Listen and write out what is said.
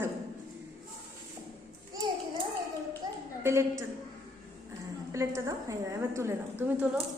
প্লেটটা, হ্যাঁ প্লেটটা দাও। হ্যাঁ এবার তুলে নাও, তুমি তোলো।